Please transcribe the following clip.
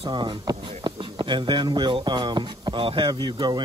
On, and then I'll have you go